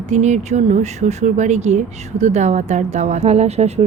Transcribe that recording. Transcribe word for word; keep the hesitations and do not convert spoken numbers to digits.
দিনের জন্য শ্বশুর বাড়ি গিয়ে শুধু দাওয়াত আর দাওয়াত। খালা শাশুড়ি।